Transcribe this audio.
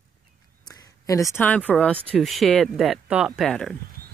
And it's time for us to shed that thought pattern.